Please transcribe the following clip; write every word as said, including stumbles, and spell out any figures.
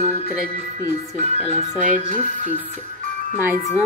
Ultra difícil, ela só é difícil. Mas vamos.